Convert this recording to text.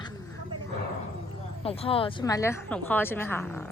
หลวงพ่อใช่ไหมเรียกหลวงพ่อใช่ไหมคะ?